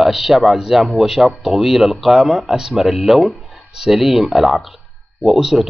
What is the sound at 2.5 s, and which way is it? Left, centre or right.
Speech, centre.